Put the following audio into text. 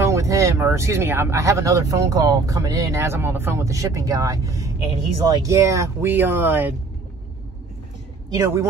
With him, or excuse me, I have another phone call coming in as I'm on the phone with the shipping guy, and he's like, yeah, we, you know, we